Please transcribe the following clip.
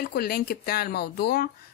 لكم ال link بتاع الموضوع.